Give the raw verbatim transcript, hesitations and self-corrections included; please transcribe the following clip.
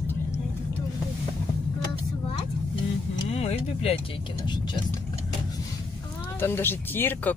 Это кто будет голосовать? Угу, мы в библиотеке, наш участок. Там даже Тирка.